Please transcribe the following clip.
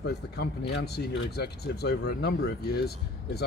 Both the company and senior executives over a number of years is.